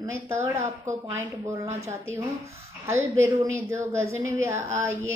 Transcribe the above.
मैं थर्ड आपको पॉइंट बोलना चाहती हूँ, अल बेरूनी जो गजनवी ये।